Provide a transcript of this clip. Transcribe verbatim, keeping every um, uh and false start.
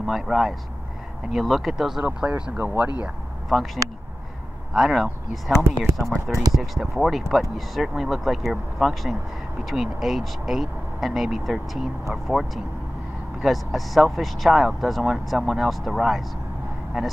Might rise. And you look at those little players and go, what are you functioning? I don't know. You tell me you're somewhere thirty-six to forty, but you certainly look like you're functioning between age eight and maybe thirteen or fourteen. Because a selfish child doesn't want someone else to rise. And a